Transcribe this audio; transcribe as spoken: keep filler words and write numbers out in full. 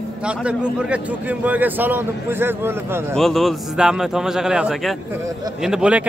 Taxtako'pirga To'kinboyga salom deb qo'ysangiz bo'ldi faqat. Bo'ldi, bo'ldi. Sizda hamma tomosha qilyapsiz aka. Endi bo'lak.